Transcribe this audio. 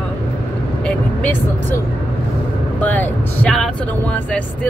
And you miss them too. But shout out to the ones that still